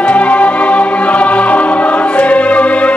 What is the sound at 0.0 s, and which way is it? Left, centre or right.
Music, left.